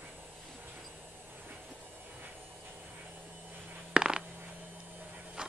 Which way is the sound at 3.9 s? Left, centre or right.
Centre.